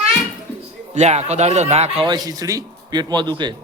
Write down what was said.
લે, આખો દાડો તો ના ખવાય ખીચડી, પેટમાં દુખે.